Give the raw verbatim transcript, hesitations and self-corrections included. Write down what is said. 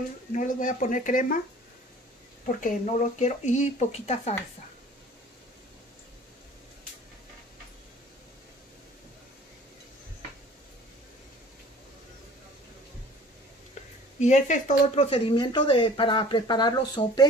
No les voy a poner crema porque no lo quiero, y poquita salsa. Y ese es todo el procedimiento de, para preparar los sopes.